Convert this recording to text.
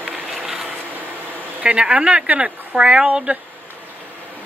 Okay, now I'm not going to crowd